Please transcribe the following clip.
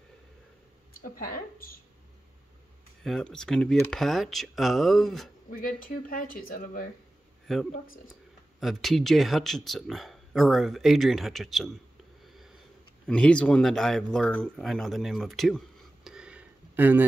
A patch? Yep, it's going to be a patch of... We got two patches out of our boxes. Of T.J. Hutchinson, or of Adrian Hutchinson. And he's one that I've learned, I know the name of too. And then